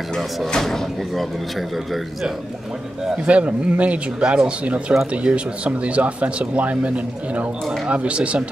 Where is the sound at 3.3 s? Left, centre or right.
Right.